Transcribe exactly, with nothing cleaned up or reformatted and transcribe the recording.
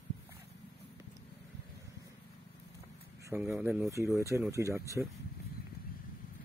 সঙ্গে আমাদের নচি রয়েছে, নচি যাচ্ছে।